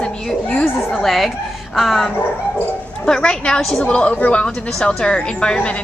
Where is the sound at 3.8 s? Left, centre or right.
Left.